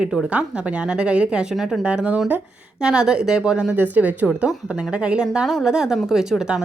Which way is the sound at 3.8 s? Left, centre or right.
Right.